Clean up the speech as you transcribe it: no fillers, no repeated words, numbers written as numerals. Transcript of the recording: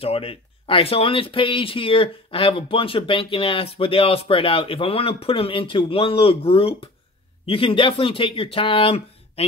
Started. All right, so on this page here, I have a bunch of banking apps, but they all spread out. If I want to put them into one little group, you can definitely take your time and